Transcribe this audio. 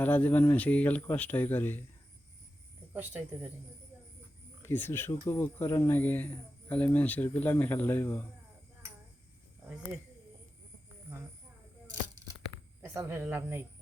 সারা জীবন মানুষ কি খালি কষ্টই করে? কষ্ট হইতে পারে। কিছু সুখ উপভোগ করার নাগে, খালি মানুষের গুলামি খালি লইব। ওই যে পেশাল ফেলে লাভ নেই।